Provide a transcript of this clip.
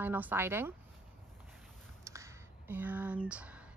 Vinyl siding. And